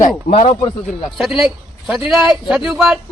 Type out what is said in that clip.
મારા ઉપર છત્રી રાખ. છત્રી લઈ, છત્રી લઈ, છત્રી ઉપર.